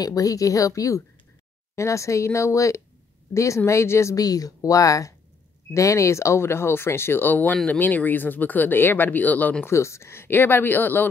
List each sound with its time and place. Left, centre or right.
0.0 s a woman's voice: left
4.2 s a woman's voice: left
9.7 s speech: left